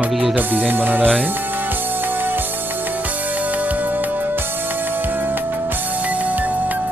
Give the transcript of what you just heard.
ये सब डिज़ाइन बना रहा है।